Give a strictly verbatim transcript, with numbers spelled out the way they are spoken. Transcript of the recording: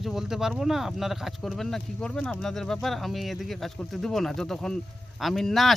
কিছু বলতে পারবো না, আপনারা কাজ করবেন না কি করবেন আপনাদের ব্যাপার, আমি এদিকে কাজ করতে দেবো না যতক্ষণ আমি না।